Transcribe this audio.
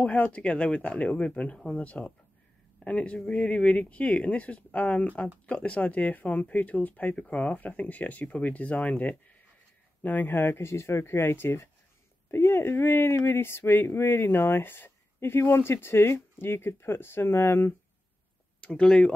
All held together with that little ribbon on the top, and it's really, really cute. And this was I've got this idea from Pootles Papercraft. I think she actually probably designed it, knowing her, because she's very creative. But yeah, it's really, really sweet, really nice. If you wanted to, you could put some glue.